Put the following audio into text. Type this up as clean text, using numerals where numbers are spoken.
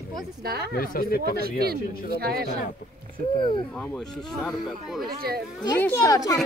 Da? Melissa, Mihaela. Ce tare. Mamă, și șarpe acolo. E șarpe.